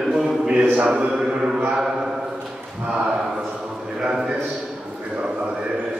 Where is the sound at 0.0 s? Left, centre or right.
Centre.